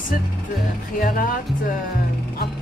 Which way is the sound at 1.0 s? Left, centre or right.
Left.